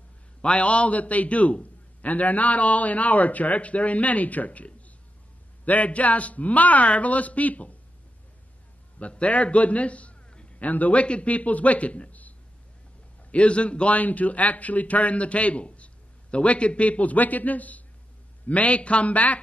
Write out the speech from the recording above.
by all that they do. And they're not all in our church, they're in many churches. They're just marvelous people. But their goodness and the wicked people's wickedness isn't going to actually turn the tables. The wicked people's wickedness may come back.